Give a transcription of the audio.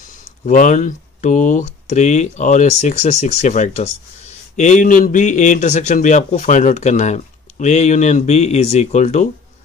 1 2 3 और ये 6 है, 6 के factors. A union B, A intersection B आपको फाइंड आउट करना है। A union B is equal to